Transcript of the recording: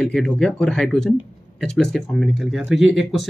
Add हो गया और हाइड्रोजन H+ के फॉर्म में निकल गया। तो ये एक क्वेश्चन।